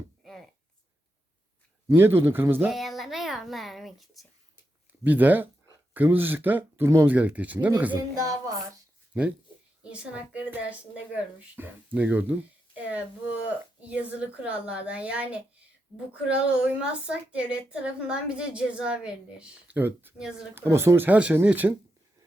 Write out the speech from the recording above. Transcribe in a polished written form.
Evet. Niye durdun kırmızıda? Yayalara yol vermek için. Bir de kırmızı ışıkta durmamız gerektiği için, değil mi kızım? Bir nedeni daha var. Ne? İnsan hakları dersinde görmüştüm. Ne gördün? Bu yazılı kurallardan, yani bu kurala uymazsak devlet tarafından bize ceza verilir. Evet. Yazılı kurallar. Ama sonuç her şey ne için?